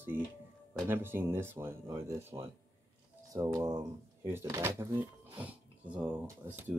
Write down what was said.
See, but I've never seen this one nor this one. So here's the back of it. So let's do